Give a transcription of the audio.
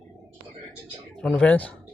చూడండి ఫ్రెండ్స్.